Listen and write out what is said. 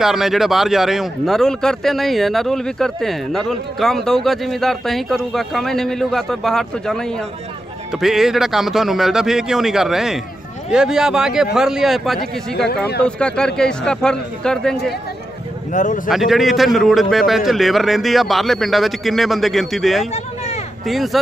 ਕਾਰਨ ਹੈ ਜਿਹੜਾ ਬਾਹਰ ਜਾ ਰਹੇ ਹੋ? नरुल करते नहीं है, नरुल भी करते हैं। नरुल काम दोगा जिम्मेदार तही करूँगा, काम ही नहीं मिलूगा तो बाहर तो जाना ही है। ਤਾਂ ਫਿਰ ਇਹ ਜਿਹੜਾ ਕੰਮ ਤੁਹਾਨੂੰ ਮਿਲਦਾ, ਫਿਰ ਇਹ ਕਿਉਂ ਨਹੀਂ ਕਰ ਰਹੇ? ये भी अब आगे फर लिया है पाजी किसी का काम, तो उसका करके इसका फर कर देंगे। ਹਾਂਜੀ, ਜਿਹੜੀ ਇੱਥੇ ਨਰੂੜ ਦੇ ਵਿੱਚ ਲੇਬਰ ਰਹਿੰਦੀ ਆ, ਬਾਹਰਲੇ ਪਿੰਡਾਂ ਵਿੱਚ ਕਿੰਨੇ ਬੰਦੇ ਗਿਣਤੀ ਦੇ ਆ ਜੀ? 300।